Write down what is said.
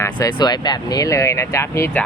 สวยๆแบบนี้เลยนะจ๊ะพี่จ๋า